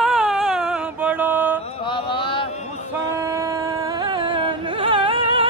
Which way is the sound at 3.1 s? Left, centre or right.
Centre.